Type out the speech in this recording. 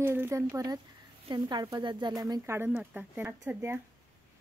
येयलें तेन्ना परत तेन्ना काडपा जात जाल्यार मागीर काडून व्हरता. आतां सद्या.